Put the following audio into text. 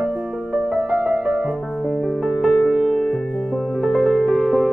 (no speech)